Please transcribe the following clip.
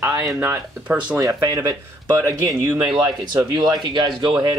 I am not personally a fan of it, but again, you may like it. So if you like it, guys, go ahead.